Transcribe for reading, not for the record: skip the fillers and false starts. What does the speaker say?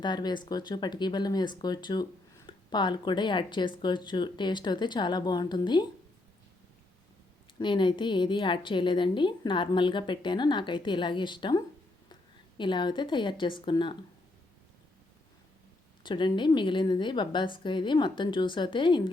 పంచదార వేసుకోవచ్చు, పటికీ బెల్లం వేసుకోవచ్చు, పాలు కూడా యాడ్ చేసుకోవచ్చు. టేస్ట్ అయితే చాలా బాగుంటుంది. నేనైతే ఏది యాడ్ చేయలేదండి, నార్మల్గా పెట్టాను. నాకైతే ఇలాగే ఇష్టం. ఇలా అయితే తయారు చేసుకున్నా. చూడండి, మిగిలినది బొబ్బాస్కాయది మొత్తం జ్యూస్ అయితే ఇందులో.